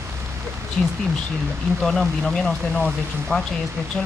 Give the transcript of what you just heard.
cinstim și îl intonăm din 1990 încoace este cel